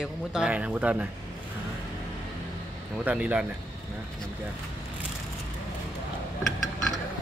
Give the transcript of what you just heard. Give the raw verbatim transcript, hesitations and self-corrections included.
Con mũi tên. Đây, mũi tên này. Mũi tên đi lên nè. Đó, nằm chưa?